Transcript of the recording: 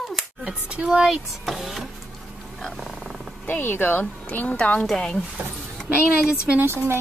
It's too light. Oh, there you go. Ding dong dang. Maggie and I just finished and